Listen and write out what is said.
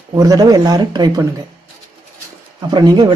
ஒரு தடவை எல்லோரும் ட்ரை பண்ணுங்கள். அப்புறம் நீங்கள்.